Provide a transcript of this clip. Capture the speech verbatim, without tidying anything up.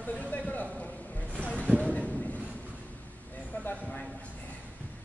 状態からここに行くのに、最初はですね、えー、片足前に出して。